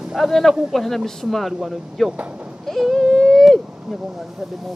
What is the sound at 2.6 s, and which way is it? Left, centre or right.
A man's voice, centre.